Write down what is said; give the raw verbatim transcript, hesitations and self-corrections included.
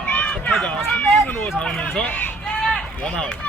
첫 타자 삼진으로 잡으면서 원아웃.